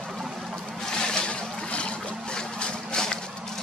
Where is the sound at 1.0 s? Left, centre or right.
Left.